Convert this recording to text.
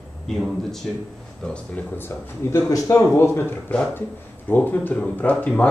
I onda će da ostane konstantan. I dakle, šta vam voltmetar prati? Voltmetar vam prati.